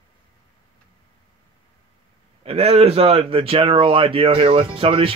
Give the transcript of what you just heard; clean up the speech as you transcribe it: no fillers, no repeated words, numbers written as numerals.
And that is the general idea here with some of these